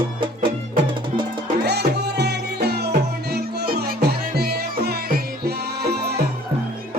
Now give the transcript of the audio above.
हे कुऱ्हाडी लावू नको म्हातारडे पाणीला.